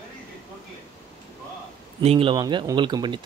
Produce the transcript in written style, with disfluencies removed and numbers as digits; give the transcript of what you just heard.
நீங்களும் வாங்க, உங்களுக்கும் பண்ணி.